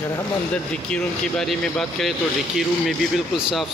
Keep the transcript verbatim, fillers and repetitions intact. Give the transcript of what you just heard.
अगर हम अंदर डिक्की रूम के बारे में बात करें तो डिक्की रूम में भी बिल्कुल साफ़।